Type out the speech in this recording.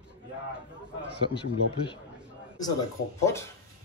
Ist das nicht unglaublich? Ist ja der Crockpot.